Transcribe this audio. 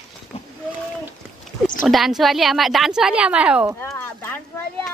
डान्सवाली आमाय, डान्सवाली आमाय हो.